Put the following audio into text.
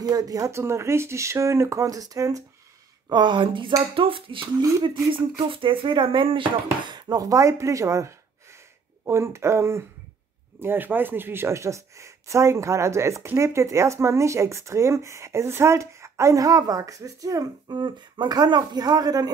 Die hat so eine richtig schöne Konsistenz. Oh, und dieser Duft, ich liebe diesen Duft. Der ist weder männlich noch weiblich, aber... Und, ja, ich weiß nicht, wie ich euch das zeigen kann. Also es klebt jetzt erstmal nicht extrem. Es ist halt ein Haarwachs, wisst ihr? Man kann auch die Haare dann